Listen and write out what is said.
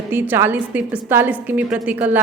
ગતિ 40થી 45 કિમી પ્રતિ કલાક.